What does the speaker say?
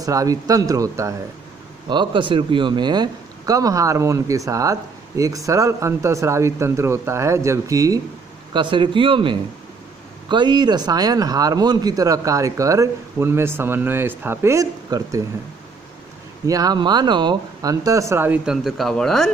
अंतःस्रावी तंत्र होता है। अकशेरुकियों में कम हार्मोन के साथ एक सरल अंतःस्रावी तंत्र होता है, जबकि कशेरुकियों में कई रसायन हार्मोन की तरह कार्य कर उनमें समन्वय स्थापित करते हैं। यहाँ मानव अंतःस्रावी तंत्र का वर्णन।